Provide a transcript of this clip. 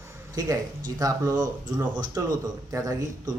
ठीक आहे, जिथं आपलं जुनं हॉस्टेल होतं त्या जागी तुम्ही.